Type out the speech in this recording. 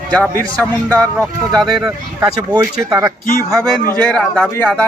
যারা বিরসা মুন্ডার রক্ত যাদের কাছে বইছে, তারা কিভাবে নিজের দাবি আদায়।